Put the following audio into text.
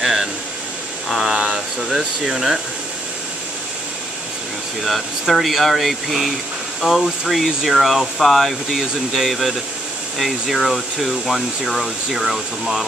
N. So this unit, so you can see that, it's 30 RAP 0305 D as in David, A02100 is the model.